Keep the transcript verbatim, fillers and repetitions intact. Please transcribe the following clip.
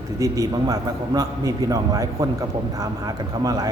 ที่ดีมากๆนะครับเนาะมีพี่น้องหลายคนครับผมถามหากันเข้ามาหลาย